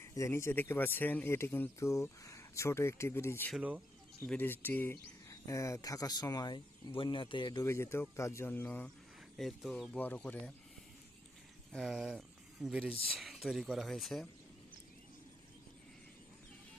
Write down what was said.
এই যে নিচে দেখতে পাচ্ছেন, এটি কিন্তু ছোট একটি ব্রিজ ছিল। ব্রিজটি থাকার সময় বন্যাতে ডুবে যেত, তার জন্য এত বড় করে ব্রিজ তৈরি করা হয়েছে।